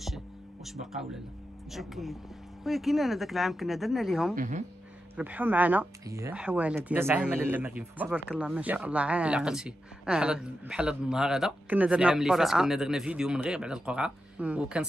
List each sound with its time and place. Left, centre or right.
0.7 s speech: centre
4.4 s speech: right
5.1 s speech: centre